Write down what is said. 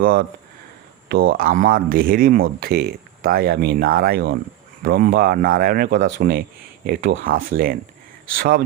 তো আমার দেহেরই মধ্যে, তাই আমি নারায়ণ। ব্রহ্মা নারায়ণের কথা শুনে একটু হাসলেন। সব।